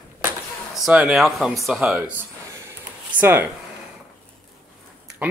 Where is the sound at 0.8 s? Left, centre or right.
Centre.